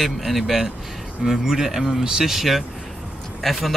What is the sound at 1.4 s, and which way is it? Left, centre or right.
Speech, centre.